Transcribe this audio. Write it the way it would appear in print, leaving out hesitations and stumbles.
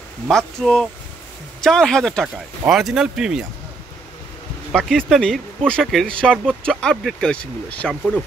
মাত্র 4000 টাকায়। Original premium Pakistani পোশাকের সর্বোচ্চ আপডেট কালেকশনগুলো সম্পূর্ণ।